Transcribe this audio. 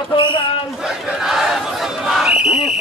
অপমান।